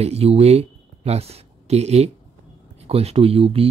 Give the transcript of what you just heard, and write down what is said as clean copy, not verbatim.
UA plus KA equals to UB.